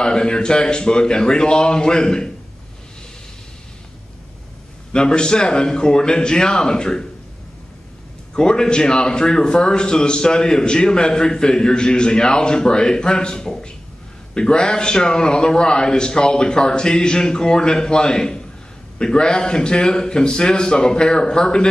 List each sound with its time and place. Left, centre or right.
0.0 s a man's voice: centre
4.9 s a man's voice: centre
8.4 s a man's voice: centre